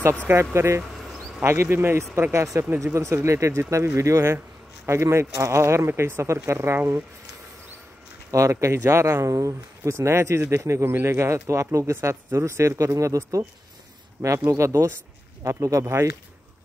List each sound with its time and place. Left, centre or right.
0.3 s speech: right
2.3 s speech: right
8.3 s speech: right
14.5 s speech: right